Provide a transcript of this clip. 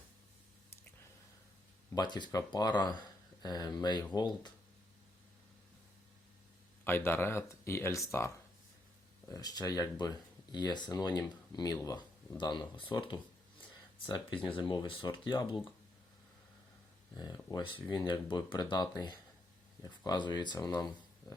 Батьківська пара Мейголд, Айдаред і Ельстар. Ще якби є синонім Мілва даного сорту. Це пізньозимовий сорт яблук. Ось він якби придатний, як вказується нам.